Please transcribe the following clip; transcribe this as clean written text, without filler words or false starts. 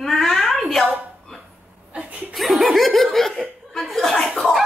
น้ำเดี๋ยว มันคืออะไรก่อน